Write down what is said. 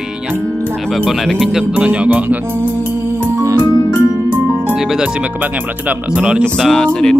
Nhá. Đấy, và con này là kích thước rất là nhỏ gọn thôi. Thì bây giờ xin mời các bác nghe một đoạn chất âm, sau đó thì chúng ta sẽ đến.